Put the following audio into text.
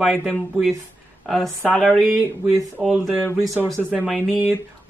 Them with a salary, with all the resources they might need.